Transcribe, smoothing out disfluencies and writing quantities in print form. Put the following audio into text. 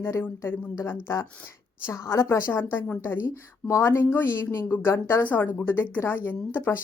ఉంటుంది ముందరంతా. చాలా ప్రశాంతంగా ఉంటుంది. మార్నింగ్ ఈవినింగ్ గంటల సౌండ్ గుడి దగ్గర ఎంత.